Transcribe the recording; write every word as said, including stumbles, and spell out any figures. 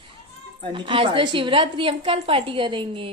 आज तो शिवरात्रि, हम कल पार्टी करेंगे।